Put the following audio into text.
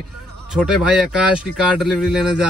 छोटे भाई आकाश की कार डिलीवरी लेने जा।